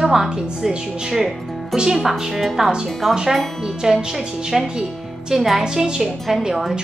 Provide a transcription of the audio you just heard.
王亭寺巡视，不信法师道行高深，一针刺其身体，竟然鲜血喷流而出。